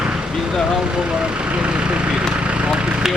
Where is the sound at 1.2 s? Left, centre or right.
Right.